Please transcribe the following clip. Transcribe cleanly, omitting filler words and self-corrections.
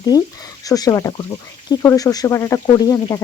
দিয়ে সর্ষে বাটা করব। কি করে সর্ষে বাটাটা করি আমি দেখা।